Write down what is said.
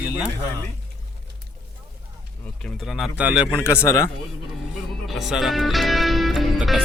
ना. ओके मित्रांनो, आता आलोय आपण कसारा. कसारामध्ये आता.